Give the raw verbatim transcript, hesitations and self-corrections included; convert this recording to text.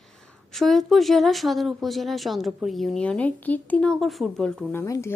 সৈয়দপুর জেলার সদর উপজেলার চন্দ্রপুর ইউনিয়নের কীর্তিনগর ফুটবল টুর্নামেন্ট দুই।